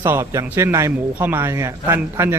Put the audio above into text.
สอบอย่างเช่นนายหมูเข้ามาเนี่ยท่านยัง